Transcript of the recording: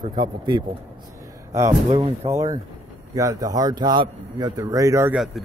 For a couple people. Blue in color. Got the hard top, got the radar, got the